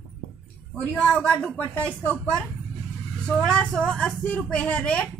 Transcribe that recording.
और यो आओगा दुपट्टा इसके ऊपर। 1680 रुपए है रेट।